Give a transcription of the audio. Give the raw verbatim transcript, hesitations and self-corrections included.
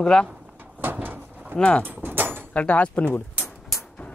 என்ன கரெக்டாக வாஷ் பண்ணி கொடு.